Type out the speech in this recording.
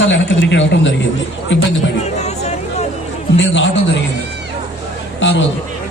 వెనక్కి తిరిగి వెళ్ళటం జరిగింది. ఇబ్బంది పడి నేను రావటం జరిగింది ఆ రోజు.